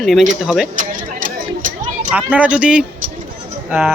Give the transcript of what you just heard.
নেমে যেতে হবে। আপনারা যদি